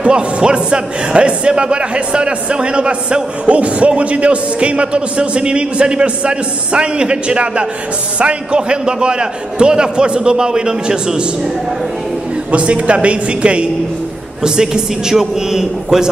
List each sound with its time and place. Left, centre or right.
0.0 s a man's voice: centre
12.4 s a man's voice: right